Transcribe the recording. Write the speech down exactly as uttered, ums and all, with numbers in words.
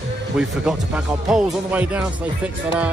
We forgot to pack our poles on the way down, so they fixed that up.